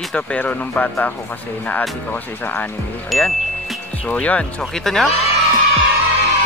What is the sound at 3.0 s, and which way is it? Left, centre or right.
Speech, centre.